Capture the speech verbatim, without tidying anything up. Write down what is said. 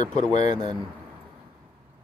Put away, and then.